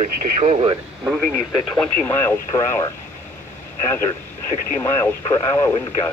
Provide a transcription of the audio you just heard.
To Shorewood, moving east at 20 miles per hour. Hazard, 60 miles per hour wind gusts.